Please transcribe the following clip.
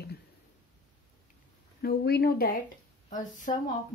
Now we know that a sum of